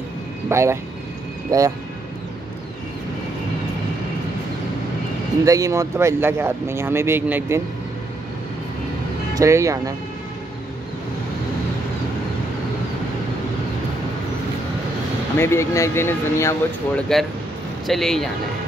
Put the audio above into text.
Bye bye गया। ज़िंदगी मौत तो भाई अल्लाह के हाथ में ही है, हमें भी एक न एक दिन चले ही जाना है। हमें भी एक न एक दिन इस दुनिया को छोड़कर चले ही जाना है।